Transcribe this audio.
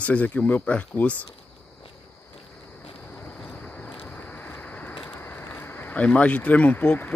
Vocês aqui o meu percurso. A imagem treme um pouco.